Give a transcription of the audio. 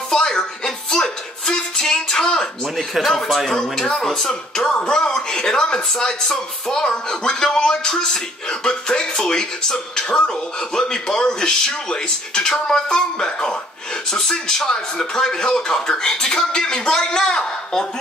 Fire and flipped 15 times. When it catch on fire and when it flipped on some dirt road, and I'm inside some farm with no electricity. But thankfully, some turtle let me borrow his shoelace to turn my phone back on. So send Chives in the private helicopter to come get me right now.